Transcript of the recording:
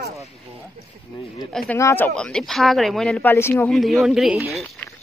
ꯑꯁꯤꯗ ꯉꯥ ꯑꯆꯧꯕ ꯑꯃꯗꯤ ꯐꯥꯈ꯭ꯔꯦ ꯃꯣꯏꯅ ꯂꯨꯄꯥ 3000ꯗ ꯌꯣꯟꯈ꯭ꯔꯦ।